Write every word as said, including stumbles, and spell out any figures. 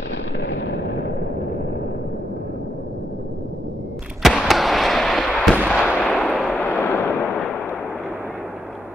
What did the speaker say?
(no speech)